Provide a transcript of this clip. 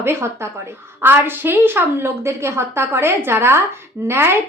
হত্যা করে। আর সেই সব লোকদেরকে হত্যা করে যারা ন্যায়।